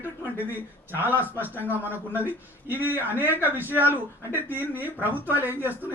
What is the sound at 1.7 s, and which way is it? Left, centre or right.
Speech, right.